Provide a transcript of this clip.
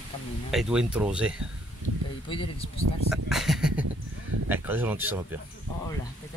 E i due intrusi. Puoi dire di spostarsi? Ecco, adesso non ci sono più. Oh, là.